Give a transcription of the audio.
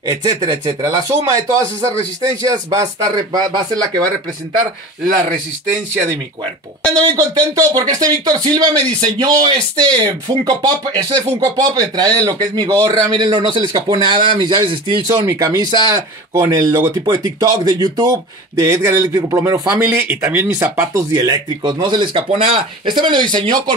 Etcétera, etcétera. La suma de todas esas resistencias va a ser la que va a representar la resistencia de mi cuerpo. Ando bien contento porque este Víctor Silva me diseñó este Funko Pop. Este Funko Pop me trae lo que es mi gorra, mírenlo, no se le escapó nada. Mis llaves Stilson, mi camisa con el logotipo de TikTok, de YouTube, de Edgar Eléctrico Plomero Family y también mis zapatos dieléctricos. No se le escapó nada. Este me lo diseñó con